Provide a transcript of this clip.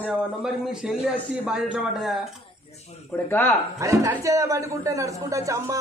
మరి మీ చెల్లి వచ్చి బాధ్యత పడ్డదా? కొడుకా అరే నడిచేదా పట్టుకుంటే నడుచుకుంటా వచ్చి అమ్మ.